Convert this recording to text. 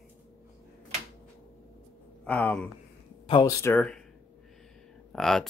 Poster. It's